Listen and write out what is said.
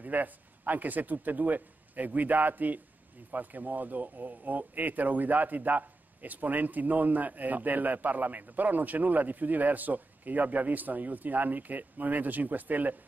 Diverse, anche se tutte e due guidati in qualche modo o eteroguidati da esponenti non del Parlamento. Però non c'è nulla di più diverso che io abbia visto negli ultimi anni che il Movimento 5 Stelle